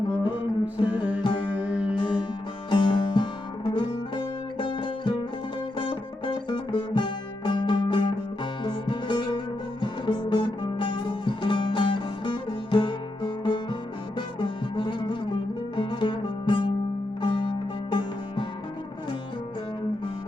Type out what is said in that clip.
Seni.